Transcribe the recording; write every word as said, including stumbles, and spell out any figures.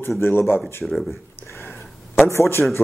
To the Lubavitcher Rebbe. Unfortunately,